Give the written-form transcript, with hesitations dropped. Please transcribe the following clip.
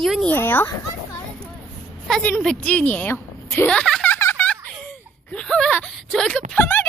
지윤이에요. 사실은 백지윤이에요. 그러면 저희가 편하게.